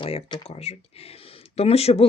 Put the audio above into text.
як то кажуть. Тому що були.